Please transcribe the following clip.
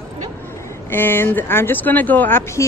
And I'm just gonna go up here.